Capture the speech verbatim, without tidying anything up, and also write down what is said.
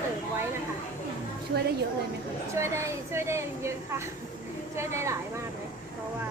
สริมไว้นะคะ ช่วยได้เยอะเลยไหมคะ ช่วยได้ช่วยได้เยอะค่ะ ช่วยได้หลายมากเลย เพราะว่า